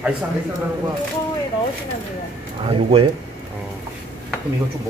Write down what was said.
아이스 아메리카노가 요거에 넣으시면 돼요. 아, 요거예요? 그럼 이거 좀.